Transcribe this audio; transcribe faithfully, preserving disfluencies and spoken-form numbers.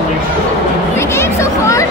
The game so far.